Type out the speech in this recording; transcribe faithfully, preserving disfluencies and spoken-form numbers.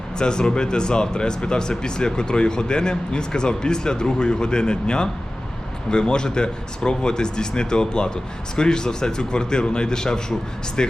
Це зробити завтра. Я спитався, після котрої години. Він сказав, після другої години дня ви можете спробувати здійснити оплату. Скоріш за все, цю квартиру найдешевшу з тих.